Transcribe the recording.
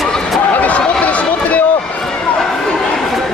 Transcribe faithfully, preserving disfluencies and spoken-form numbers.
絞ってけ絞ってけよ。